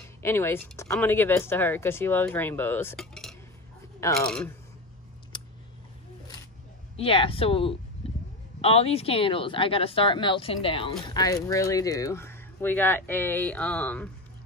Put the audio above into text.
Anyways, I'm gonna give this to her because she loves rainbows. Yeah, so all these candles, I gotta start melting down. I really do. We got a